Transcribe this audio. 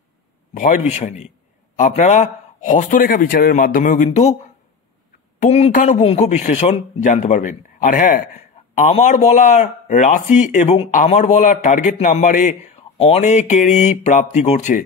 ভয়ের বিষয় নেই। আপনারা হস্তরেখা বিচারের মাধ্যমেও কিন্তু পুঙ্খানুপুঙ্খ বিশ্লেষণ জানতে পারবেন। আর হ্যাঁ, আমার বলা রাশি এবং আমার বলা টার্গেট নাম্বারে অনেকেরই প্রাপ্তি ঘটছে।